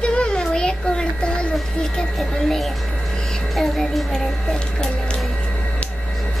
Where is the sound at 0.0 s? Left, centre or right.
Centre.